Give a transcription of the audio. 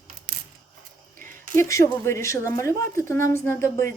Якщо ви вирішили малювати, то нам знадобиться.